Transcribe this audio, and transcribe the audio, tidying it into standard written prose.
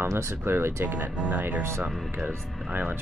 This is clearly taken at night or something because the islands